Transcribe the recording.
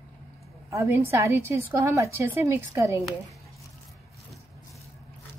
अब इन सारी चीज़ को हम अच्छे से मिक्स करेंगे।